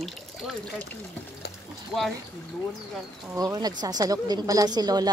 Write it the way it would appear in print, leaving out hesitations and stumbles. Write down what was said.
Oo, nagsasalok din pala si Lola.